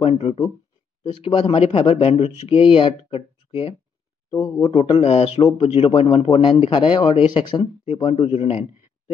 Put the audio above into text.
0.22। तो इसके बाद हमारी फाइबर बैंड हो चुकी है या कट चुकी है। तो वो टोटल स्लोप 0.149 दिखा रहा है और ए सेक्शन 3.209। तो।